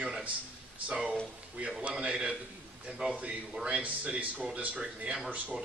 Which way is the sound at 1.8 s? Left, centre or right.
Centre.